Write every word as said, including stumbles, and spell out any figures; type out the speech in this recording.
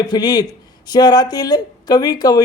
मैफिलीत शहरातील कवी कवयित्री.